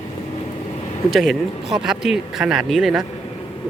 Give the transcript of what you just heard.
คุณจะเห็นข้อพับที่ขนาดนี้เลยนะ